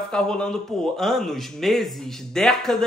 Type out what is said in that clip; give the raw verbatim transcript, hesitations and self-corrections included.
Ficar rolando por anos, meses, décadas.